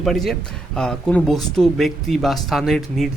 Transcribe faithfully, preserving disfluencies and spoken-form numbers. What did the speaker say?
পারি যে কোনো বস্তু, ব্যক্তি বা স্থানের।